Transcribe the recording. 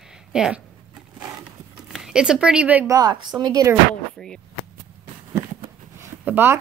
Yeah. It's a pretty big box. Let me get it over for you. The box.